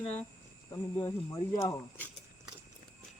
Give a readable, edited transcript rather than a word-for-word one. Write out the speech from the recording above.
ને તમે બે મરી જાઓ.